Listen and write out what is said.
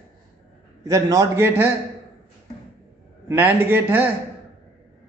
इधर not gate है, NAND gate है।